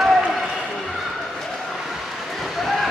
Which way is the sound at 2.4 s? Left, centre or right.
Centre.